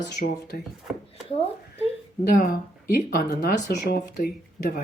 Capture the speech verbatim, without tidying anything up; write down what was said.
Жовтий. Жовтий. Да. І ананас жовтий. Давай.